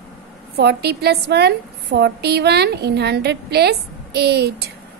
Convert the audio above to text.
40 plus 1, 41, in 100 place 8.